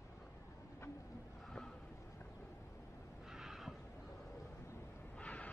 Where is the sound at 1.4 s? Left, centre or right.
Centre.